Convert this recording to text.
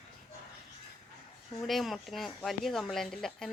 ഇവിടെ മുട്ടിന് വലിയ കംപ്ലൈന്റ് ഇല്ല.